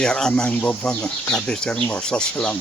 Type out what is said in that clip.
Eğer anan, baban, kardeşlerin varsa selam.